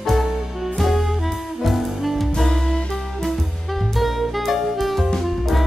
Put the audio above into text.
(no speech)